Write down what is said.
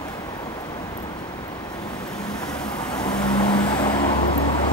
(no speech)